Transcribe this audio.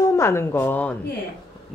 체험하는 건 예.